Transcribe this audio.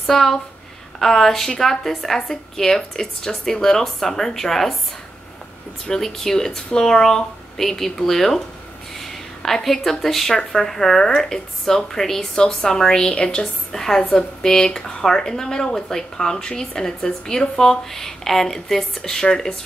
Herself. She got this as a gift. It's just a little summer dress. It's really cute. It's floral, baby blue. I picked up this shirt for her. It's so pretty, so summery. It just has a big heart in the middle with like palm trees, and it says beautiful. And this shirt is